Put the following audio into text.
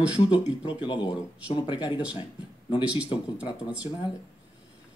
Riconosciuto il proprio lavoro, sono precari da sempre, non esiste un contratto nazionale.